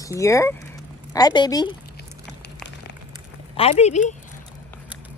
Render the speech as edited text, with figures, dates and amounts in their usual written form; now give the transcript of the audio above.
Here. Hi, baby. Hi, baby.